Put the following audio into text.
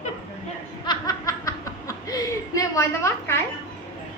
নে ময়দা মাখ খায়।